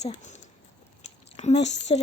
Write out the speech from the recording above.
Messi.